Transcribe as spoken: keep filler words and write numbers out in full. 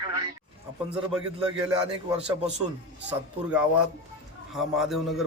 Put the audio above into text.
आपण जर बघितलं, गेल्या अनेक वर्षापासून सातपूर गावात हा महादेवनगर.